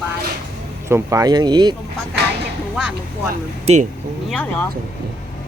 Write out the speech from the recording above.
ส้มปลาอิหยังอีก ส้มปลากายเฮ็ดมื้อวานมื้อก่อน ติ เหนียวเหรอ